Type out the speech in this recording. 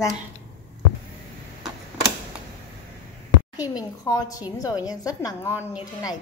Ra. Khi mình kho chín rồi nha, rất là ngon như thế này.